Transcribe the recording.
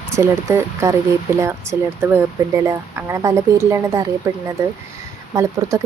ചിലയിടത്ത് കറിവേപ്പില, ചിലയിടത്ത് വേപ്പിന്റെ ഇല, അങ്ങനെ പല പേരിലാണ് ഇത് അറിയപ്പെടുന്നത്. മലപ്പുറത്തൊക്കെ.